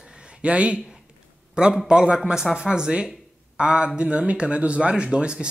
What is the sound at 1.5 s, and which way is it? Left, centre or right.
Speech, centre.